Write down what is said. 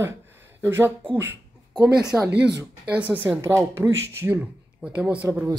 Eu já comercializo essa central para o estilo. Vou até mostrar para vocês.